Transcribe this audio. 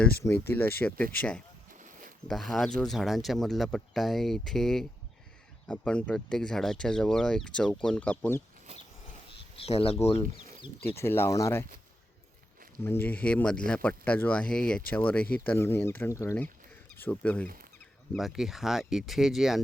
Results मिळतील अशी अपेक्षा आहे. तर हा जो झाडांच्या मधला पट्टा आहे, इथे आपण प्रत्येक झाडाच्या जवळ एक चौकोन कापून त्याला गोल तिथे लावणार आहे. म्हणजे हे मधला पट्टा जो आहे याच्यावरही तण नियंत्रण करणे सोपे होईल. बाकी हा इथे जे.